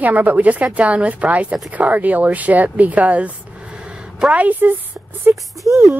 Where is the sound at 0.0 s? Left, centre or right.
Right.